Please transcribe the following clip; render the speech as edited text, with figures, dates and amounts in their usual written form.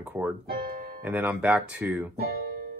Chord, and then I'm back to